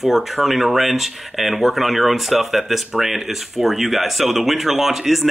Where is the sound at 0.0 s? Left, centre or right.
Centre.